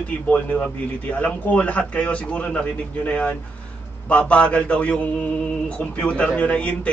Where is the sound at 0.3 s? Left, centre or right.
Centre.